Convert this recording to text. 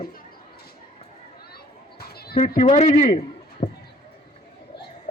Shri Tiwari ji.